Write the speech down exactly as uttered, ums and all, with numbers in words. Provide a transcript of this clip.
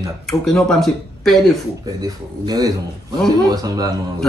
Ok, non pa m se Pè Defo. Pè Defo. Ou gen rezon. Se mwen sanble a nou.